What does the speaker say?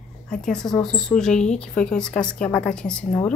Aí tem essas louças sujas aí, que foi que eu descasquei a batatinha e cenoura.